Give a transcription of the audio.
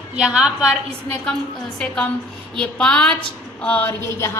यहाँ पर इसने कम से कम ये 5 और ये यहाँ।